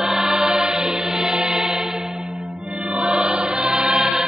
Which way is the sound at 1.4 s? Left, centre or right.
Centre.